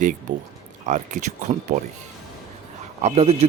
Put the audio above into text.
দেখব আর কিছুক্ষণ পরে। আপনাদের যদি